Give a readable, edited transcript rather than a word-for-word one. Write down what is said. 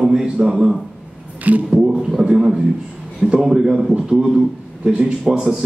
Finalmente, Darlan, no Porto, a ver navios. Então, obrigado por tudo, que a gente possa ser.